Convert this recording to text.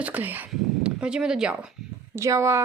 Odkleja. Wchodzimy do dział. Działa.